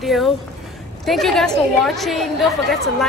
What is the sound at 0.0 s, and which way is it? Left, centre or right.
A man's voice, centre.